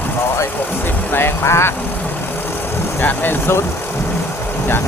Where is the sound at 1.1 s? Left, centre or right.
Left.